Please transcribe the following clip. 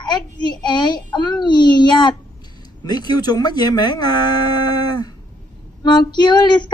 XGA 521。你叫做乜嘢名啊？我叫 Liska。